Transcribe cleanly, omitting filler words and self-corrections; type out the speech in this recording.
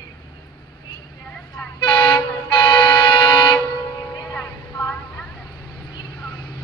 एक गलत गाड़ी रेलवे लाइन पार न करें।